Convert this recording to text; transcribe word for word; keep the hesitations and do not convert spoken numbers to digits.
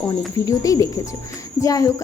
অনেক ভিডিওতেই দেখেছো। যাই হোক।